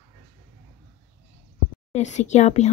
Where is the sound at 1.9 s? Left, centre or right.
Left.